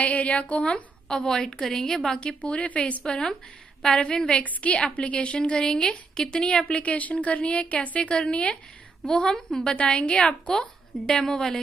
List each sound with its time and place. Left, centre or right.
0.0 s a woman's voice: left; by 2.1 s centre
2.1 s a woman's voice: left
3.8 s a woman's voice: left
4.2 s a woman's voice: left
5.4 s a woman's voice: left
6.7 s a woman's voice: left
8.1 s a woman's voice: left
9.0 s a woman's voice: centre
9.6 s a woman's voice: left
11.1 s a woman's voice: centre